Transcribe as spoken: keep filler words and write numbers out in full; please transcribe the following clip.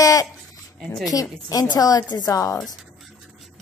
Keep Until it dissolves. Until it dissolves.